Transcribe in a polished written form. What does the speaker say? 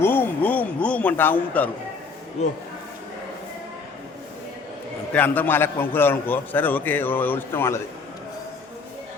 Room room room అంటా ఉంటారు. ఓ అంటే అందరు మా లెక్క కొనుక్కున్నారు అనుకో, సరే ఓకే, ఎవరి ఇష్టం వాళ్ళది.